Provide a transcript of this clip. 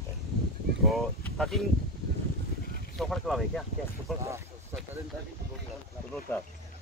तो Tating soccer club है क्या? क्या football club? Football club.